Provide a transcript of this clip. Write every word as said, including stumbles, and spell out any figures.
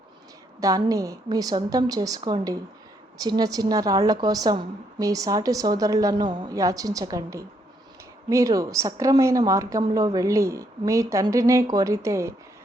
దాన్ని మీ సొంతం చేసుకోండి. చిన్న చిన్న రాళ్ల కోసం మీ సాటి సోదరులను యాచించకండి. మీరు సక్రమైన మార్గంలో వెళ్ళి మీ తండ్రినే కోరితే.